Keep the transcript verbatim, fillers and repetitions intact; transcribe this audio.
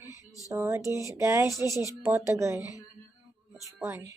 So this guys, this is Portugal. That's one.